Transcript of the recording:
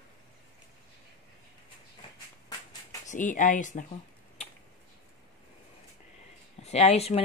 Iayos na ko. Ayos mo.